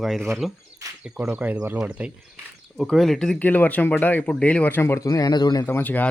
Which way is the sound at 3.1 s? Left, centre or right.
Centre.